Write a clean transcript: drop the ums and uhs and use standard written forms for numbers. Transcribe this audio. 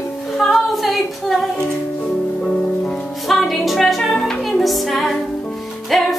How they play, finding treasure in the sand. Their